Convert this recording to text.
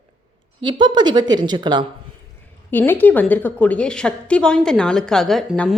இப்போ பதிவை தெரிஞ்சுக்கலாம். இன்னைக்கு வந்திருக்கக்கூடிய சக்தி வாய்ந்த நாளுக்காக.